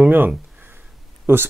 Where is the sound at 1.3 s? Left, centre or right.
Right.